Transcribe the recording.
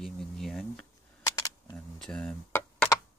Yin and yang, and.